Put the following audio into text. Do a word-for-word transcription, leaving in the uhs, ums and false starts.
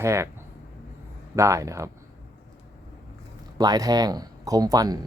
ทก ได้นะครับ ปลายแทงคมฟัน